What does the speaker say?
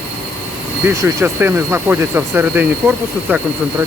Більшою частиною знаходяться всередині корпусу, це концентраційний.